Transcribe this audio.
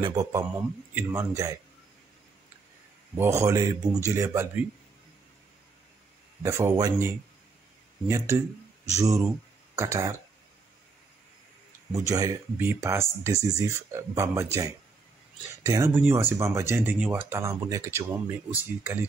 Ne boppam moom Iliman Ndiaye, boo xoolee bu mu jëlee bal bi, dafa wàññi ñett joueuru Qatar, mu joxe bi passe décisif Bamba Dieng. Te nag bu ñuy wax ci Bamba Dieng, dañuy wax talent bu nekk ci moom, mais aussi qualité.